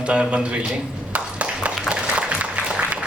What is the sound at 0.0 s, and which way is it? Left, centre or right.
Speech, right.